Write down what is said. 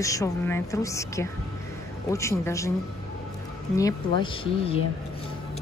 Бесшовные трусики очень даже неплохие.